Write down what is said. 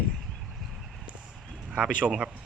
พาไปชมครับ